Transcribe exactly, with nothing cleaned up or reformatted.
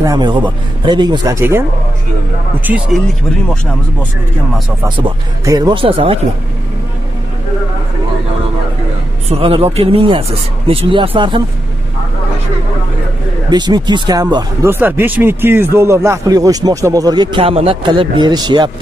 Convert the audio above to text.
Hamma yo'g'i bor. Пробег imiz qancha ekan? uch yuz ellik bir ming mashinamizni bosib o'tgan masofasi bor. Qayerda mashinasi, aka? Surxondaryodan olib kelib mingansiz. Necha pul deyapsiz narxini? besh ming ikki yuz kam bor. Do'stlar, besh ming ikki yuz dollar naqd pulga qo'yishdi mashina bozorga, kamini qilib berishyapti.